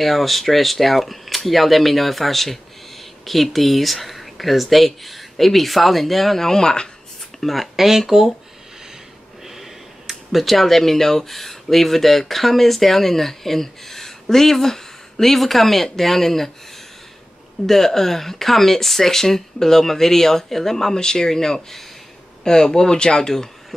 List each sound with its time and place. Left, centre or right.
0.0 s speech: centre
7.3 s speech: centre
9.6 s speech: centre
17.6 s speech: centre